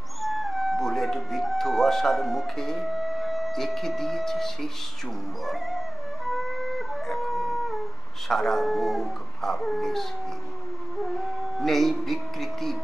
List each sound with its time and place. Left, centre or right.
0.2 s howl: centre
5.5 s dog: centre
8.3 s speech: centre
11.5 s speech: centre